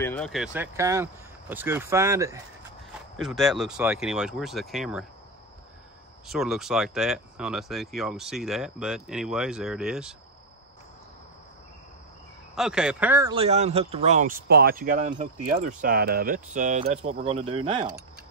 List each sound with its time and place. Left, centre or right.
0.0 s speech: centre
6.2 s speech: centre
12.5 s speech: centre